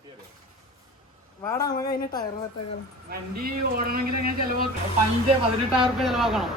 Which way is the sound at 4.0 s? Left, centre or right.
Right.